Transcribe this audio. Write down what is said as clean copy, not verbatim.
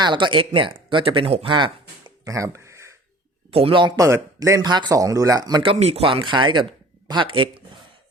แล้วก็ X เนี่ยก็จะเป็น 6 ภาคนะครับ ผมลองเปิดเล่นภาค 2 ดูแล้ว มันก็มีความคล้ายกับภาค X